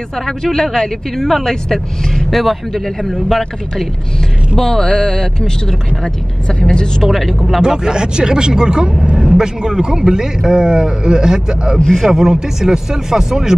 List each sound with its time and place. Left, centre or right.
0.4 s speech: centre
7.6 s a man's voice: centre
11.9 s a man's voice: centre